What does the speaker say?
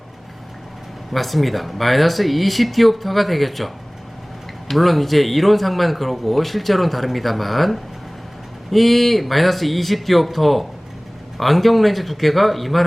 맞습니다. 마이너스 20 diopter가 되겠죠. 물론 이제 이론상만 그러고 실제로는 다릅니다만, 이 마이너스 20 diopter 안경 렌즈 두께가 이만.